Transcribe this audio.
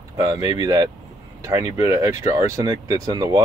Maybe that tiny bit of extra arsenic that's in the water.